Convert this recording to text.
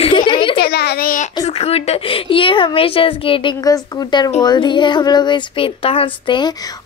चला रहे हैं। स्कूटर, ये हमेशा स्केटिंग को स्कूटर बोल दी है। हम लोग इस पे इतना हंसते हैं।